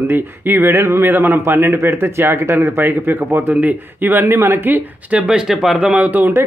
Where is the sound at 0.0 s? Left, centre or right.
Right.